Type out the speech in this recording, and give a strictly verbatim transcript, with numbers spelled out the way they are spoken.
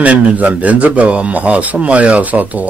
Mimizam Benzabawa Maha Samaya Sato.